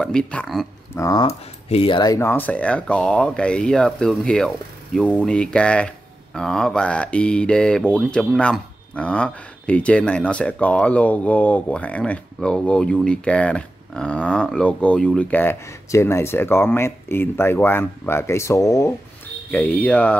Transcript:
Vít thẳng. Đó, thì ở đây nó sẽ có cái thương hiệu Unica đó, và ID 4.5. Đó, thì trên này nó sẽ có logo của hãng này, logo Unica này. Đó, logo Unica. Trên này sẽ có Made in Taiwan và cái số cái.